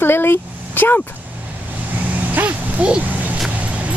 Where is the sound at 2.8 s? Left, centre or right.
Right.